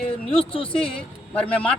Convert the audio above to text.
News చూసి మరి మేము.